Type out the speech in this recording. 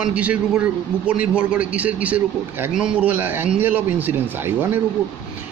কিসের উপর নির্ভর করে? কিসের কিসের উপর? এক নম্বর হলো angle of incidence I ওয়ানের উপর।